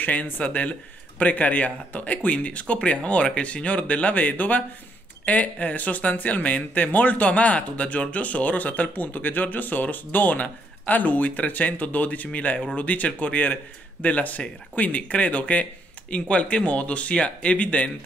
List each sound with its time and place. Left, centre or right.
0.0 s speech: left